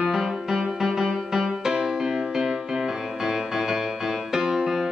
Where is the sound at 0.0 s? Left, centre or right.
Centre.